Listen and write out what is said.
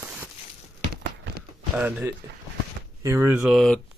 And here is a